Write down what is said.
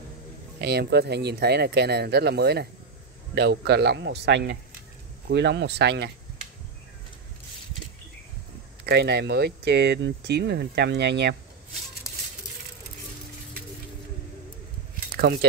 Anh em có thể nhìn thấy này, cây này rất là mới này. Đầu cờ lóng màu xanh này, cuối lóng màu xanh này. Cây này mới trên 90% nha anh em. Không.